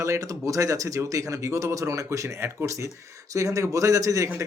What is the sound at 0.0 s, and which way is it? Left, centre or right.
Speech, right.